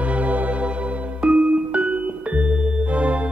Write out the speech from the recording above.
(no speech)